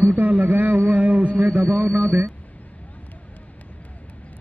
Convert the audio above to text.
खूंटा लगाया हुआ है उसमें दबाव ना दें।